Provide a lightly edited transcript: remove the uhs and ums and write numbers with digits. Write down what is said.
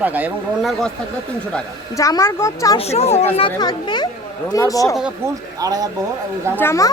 টাকা এবং রন্নার গজ থাকবে 300 টাকা। জামার গজ 400, ওড়না থাকবে রন্নার বহর থাকে ফুল 2.5 হাত বহর এবং জামা।